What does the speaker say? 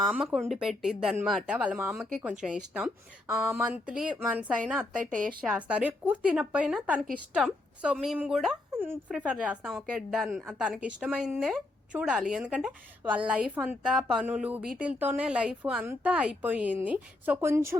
అమ్మకు వండి పెట్టిద్ది అనమాట. వాళ్ళ మా అమ్మకి కొంచెం ఇష్టం. మంత్లీ వన్స్ అయినా అత్తయ్య టేస్ట్ చేస్తారు. ఎక్కువ తినకపోయినా తనకి ఇష్టం. సో మేము కూడా ప్రిఫర్ చేస్తాం, ఓకే డన్, తనకి ఇష్టమైందే చూడాలి. ఎందుకంటే వాళ్ళ లైఫ్ అంతా పనులు వీటితోనే లైఫ్ అంతా అయిపోయింది. సో కొంచెం.